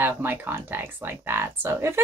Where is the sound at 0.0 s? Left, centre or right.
Right.